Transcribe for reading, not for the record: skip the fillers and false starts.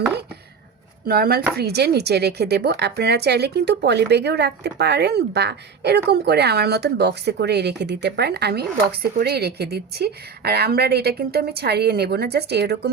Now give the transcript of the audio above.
আমি নর্মাল ফ্রিজের নিচে রেখে দেব। আপনারা চাইলে কিন্তু পলিব্যাগেও রাখতে পারেন বা এরকম করে আমার মতন বক্সে করে রেখে দিতে পারেন। আমি বক্সে করেই রেখে দিচ্ছি। আর আমরা এটা কিন্তু আমি ছাড়িয়ে নেব না, জাস্ট এরকম।